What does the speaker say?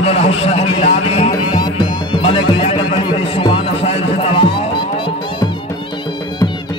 حسن گیلانی، ملک لیاقت علی نسوانہ صاحب زندہ باد۔